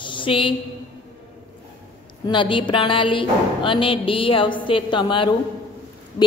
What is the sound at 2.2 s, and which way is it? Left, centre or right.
A man's voice, centre.